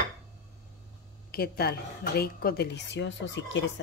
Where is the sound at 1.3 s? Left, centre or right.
Left.